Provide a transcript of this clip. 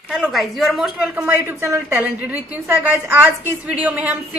Hello guys, you are most welcome my YouTube channel talented Ritu Insa. Guys आज की इस video में हम